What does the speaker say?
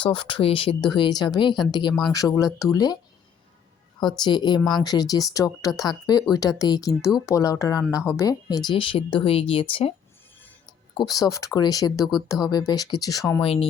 Soft হয়ে সেদ্ধ হয়ে যাবে। এখান থেকে মাংসগুলো তুলে হচ্ছে এই মাংসের যে স্টকটা থাকবে ওইটাতেই কিন্তু পোলাওটা রান্না হবে। এই যে সেদ্ধ হয়ে গিয়েছে। খুব সফট করে সেদ্ধ করতে হবে বেশ কিছু সময় নিয়ে।